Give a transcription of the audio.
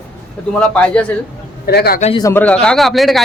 तर तुम्हाला पाहिजे असेल तर या काकांशी संपर्क करा. काका, आपल्याकडे काय?